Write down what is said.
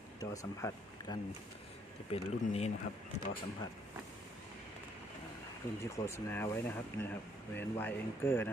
จอสัมผัสกัน จะเป็นรุ่นนี้นะครับจอสัมผัส รุ่นที่โฆษณาไว้นะครับนะครับแหวน Y Anchor นะ